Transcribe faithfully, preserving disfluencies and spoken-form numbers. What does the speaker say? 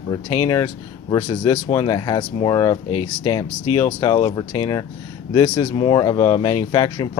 retainers versus this one that has more of a stamped steel style of retainer. This is more of a manufacturing